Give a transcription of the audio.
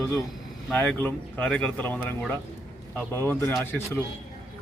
ఈరోజు నాయకులం, కార్యకర్తలం అందరం కూడా ఆ భగవంతుని ఆశీస్సులు.